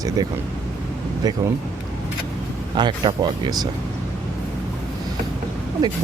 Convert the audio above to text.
দেখুন দেখুন, আরেকটা পাওয়া গিয়েছে। অনেক।